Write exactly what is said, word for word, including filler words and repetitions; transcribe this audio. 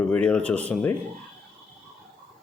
వీడియోలో చూస్తుంది.